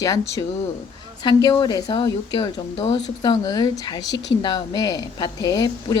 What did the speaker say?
않추 3개월에서 6개월 정도 숙성을 잘 시킨 다음에 밭에 뿌려.